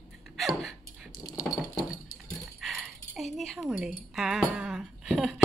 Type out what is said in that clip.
Anyhow leh. Ah.